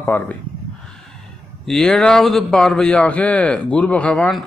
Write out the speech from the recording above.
பார்வை. ஏழாவது பார்வையாக குரு பகவான்.